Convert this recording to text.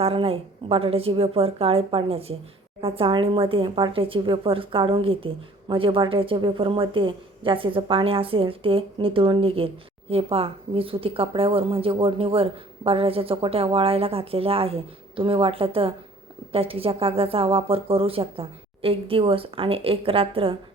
कारण आहे बटाट्याची वेफर काळे पडण्याचे. एका चाळणीमध्ये बटाट्याची वेफर्स काढून घेते, म्हणजे बटाट्याच्या वेफरमध्ये जास्तीचं पाणी असेल ते नितळून निघेल. हे पहा, मी सुती कपड्यावर म्हणजे ओढणीवर बटाट्याच्या चकोट्या वाळायला घातलेल्या आहे. तुम्ही वाटलं तर प्लॅस्टिकच्या कागदाचा वापर करू शकता. एक दिवस आणि एक रात्र.